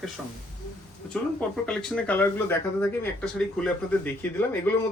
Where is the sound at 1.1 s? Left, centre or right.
Centre.